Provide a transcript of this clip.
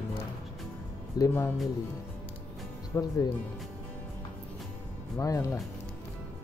Ya, 5 mili seperti ini, lumayan lah.